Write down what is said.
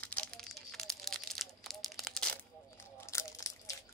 新しい仕事が始まって本日の日本は。